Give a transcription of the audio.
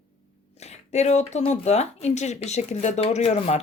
Dereotunu da ince bir şekilde doğruyorum.